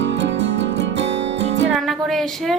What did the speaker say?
নিচে রান্না করে এসে।